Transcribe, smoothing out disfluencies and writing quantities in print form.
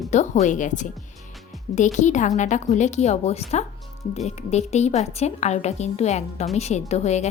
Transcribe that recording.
হয়ে গেছে। দেখি ঢাকনাটা খুলে কি অবস্থা। দেখতেই পাচ্ছেন আলুটা কিন্তু একদমই সেদ্ধ হয়ে গেছে।